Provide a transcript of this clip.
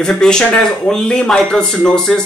If a patient has only mitral stenosis,